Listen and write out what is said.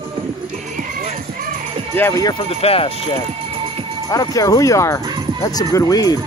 Yeah, but you're from the past, Jack. I don't care who you are. That's some good weed.